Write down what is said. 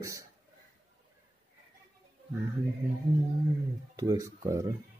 X 2x square.